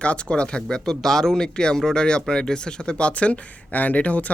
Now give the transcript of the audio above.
কাজ করা থাকবে। এত দারুণ একটি এমব্রয়ডারি আপনারা এই ড্রেসের সাথে পাচ্ছেন। অ্যান্ড এটা হচ্ছে।